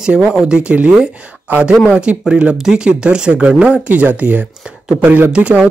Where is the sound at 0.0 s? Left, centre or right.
Centre.